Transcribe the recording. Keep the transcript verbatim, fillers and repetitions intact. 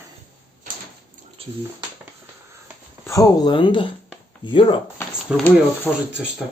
Czyli Poland, Europe. Spróbuję otworzyć coś takiego.